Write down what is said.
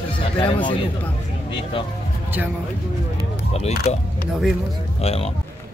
Los esperamos en USPA. Listo. Chango. Saludito. Nos vemos. Nos vemos.